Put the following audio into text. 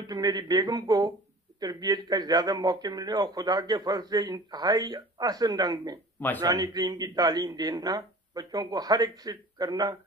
तो मेरी बेगम को तरबियत का ज़्यादा मौके मिले और खुदा के फज़ल से इंतहाई आसान रंग में कुरान करीम की तालीम देना, बच्चों को हर एक से करना।